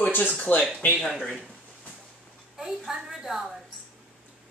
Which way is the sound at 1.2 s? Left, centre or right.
Centre.